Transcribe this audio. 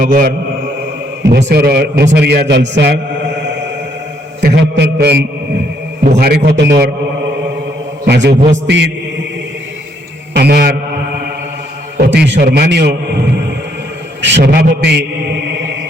নগর বছরিয়া জলসার 73তম বুখারী খতমর মাঝে উপস্থিত আমার অতি সম্মানীয় সভাপতি।